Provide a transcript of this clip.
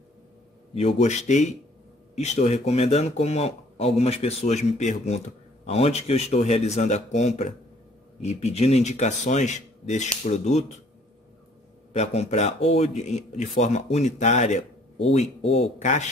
E eu gostei, estou recomendando. Como algumas pessoas me perguntam aonde que eu estou realizando a compra e pedindo indicações deste produto para comprar ou de forma unitária ou caixa.